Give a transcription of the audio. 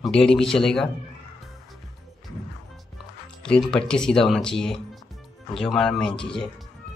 डेढ़ भी चलेगा, लेकिन पट्टी सीधा होना चाहिए, जो हमारा मेन चीज़ है।